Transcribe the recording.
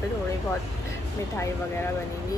थोड़ी बहुत मिठाई वगैरह बनेगी।